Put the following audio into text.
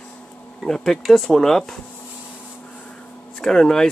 I picked this one up. It's got a nice